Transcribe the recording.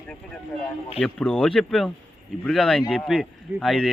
ఎప్పుడో చెప్పాం, ఇప్పుడు కదా ఆయన చెప్పి 5.